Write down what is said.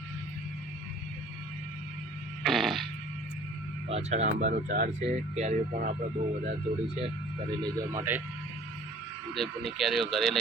પાછળ આંબાનું ઝાડ છે. કેરીઓ પણ આપણે બહુ વધારે તોડી છે ઘરે લઈ જવા માટે. ઉદયપુરની કેરીઓ ઘરે લઈ.